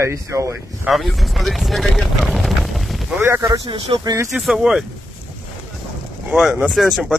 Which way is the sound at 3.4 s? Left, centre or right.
Right.